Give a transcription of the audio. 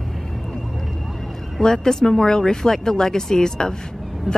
Let this memorial reflect the legacies of